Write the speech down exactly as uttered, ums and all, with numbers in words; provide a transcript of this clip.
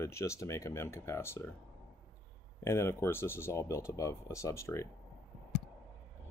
Just to make a M E M capacitor. And then of course this is all built above a substrate.